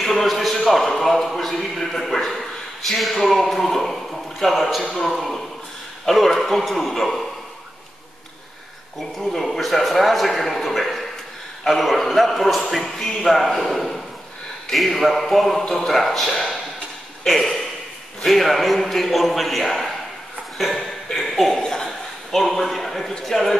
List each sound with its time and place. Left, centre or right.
0.0 s a sound: centre
1.0 s a man's voice: centre
9.1 s a man's voice: centre
21.5 s a man's voice: centre
21.8 s chuckle: centre
23.2 s a man's voice: centre